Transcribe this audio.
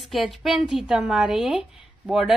Sketch પેનથી તમારે border.